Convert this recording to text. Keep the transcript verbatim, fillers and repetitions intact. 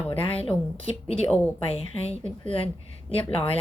เราได้ลงคลิปวิดีโอไปให้เพื่อนๆเรียบร้อย